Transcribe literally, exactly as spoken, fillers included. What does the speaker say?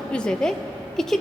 Üzere iki.